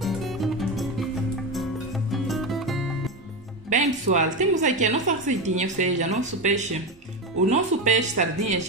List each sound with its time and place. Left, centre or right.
0.0 s music: centre
3.7 s a woman's voice: centre